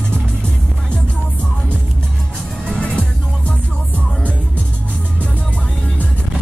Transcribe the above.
Alright.